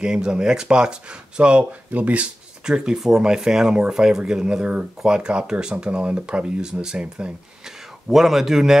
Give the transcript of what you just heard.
Games on the Xbox. So it'll be strictly for my Phantom, or if I ever get another quadcopter or something, I'll end up probably using the same thing. What I'm going to do next.